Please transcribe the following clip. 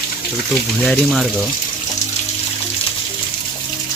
तर तो भुयारी मार्ग.